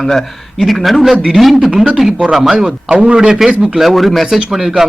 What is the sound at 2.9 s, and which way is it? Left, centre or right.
Speech, right.